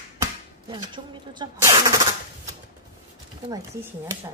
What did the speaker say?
哇！終於都執好啦，因為之前一上。